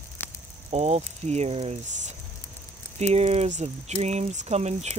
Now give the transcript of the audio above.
All fears. Fears of dreams coming true.